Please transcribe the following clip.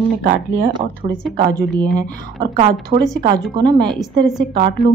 में काट लिया है और थोड़े से काजू लिए हैं। और थोड़े से काजू को ना मैं इस तरह से काट लूँगी।